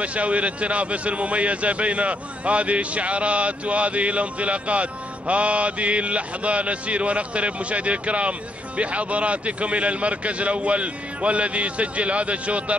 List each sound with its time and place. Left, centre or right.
0.0 s speech: right